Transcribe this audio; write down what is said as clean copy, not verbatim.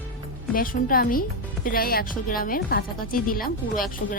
বেসনটা আমি প্রায় 100 গ্রামের কাছাকাছি দিলাম, পুরো 100 গ্রাম।